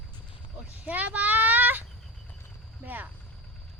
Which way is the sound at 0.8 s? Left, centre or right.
Right.